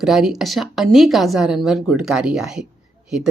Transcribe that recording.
अशा अनेक आजारांवर गुणकारी आहे. हे तर.